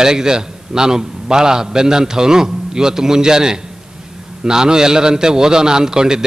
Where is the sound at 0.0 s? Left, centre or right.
Centre.